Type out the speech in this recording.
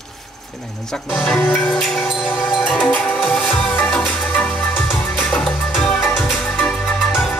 Cái này nó rắc.